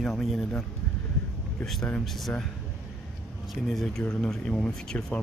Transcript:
Binanı yenidən göstərim sizə ki, necə görünür ümumi fikir.